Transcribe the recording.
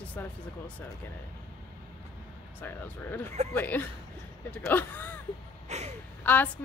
Just not a physical, so get it. Sorry, that was rude. Wait, you have to go. Ask.